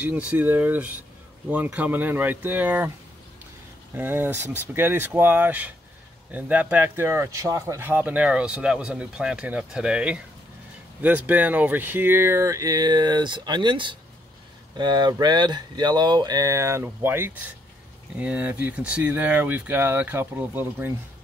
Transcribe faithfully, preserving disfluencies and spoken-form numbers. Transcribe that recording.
You can see there's one coming in right there. And some spaghetti squash. And that back there are chocolate habaneros, so that was a new planting of today. This bin over here is onions, uh, red, yellow, and white. And if you can see there, we've got a couple of little green